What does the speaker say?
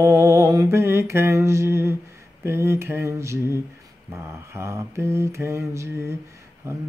Om Bikenji Bikenji Maha Bikenji.